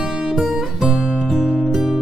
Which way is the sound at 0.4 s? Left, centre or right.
Centre.